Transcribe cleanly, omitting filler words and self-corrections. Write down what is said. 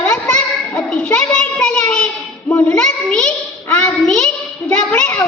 अवस्था अतिशय वाईट झाली आहे. म्हणूनच आज मी तुझ्यापुढे.